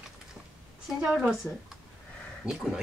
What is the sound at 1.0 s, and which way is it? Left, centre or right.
Speech, centre.